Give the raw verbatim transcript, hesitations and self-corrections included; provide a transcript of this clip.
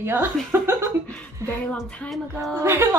Very long time ago. Very long.